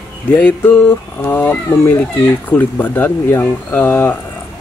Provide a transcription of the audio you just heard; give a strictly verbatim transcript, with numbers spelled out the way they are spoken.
Dia itu uh, memiliki kulit badan yang uh,